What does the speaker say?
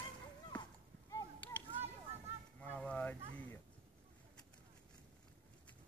Молодец.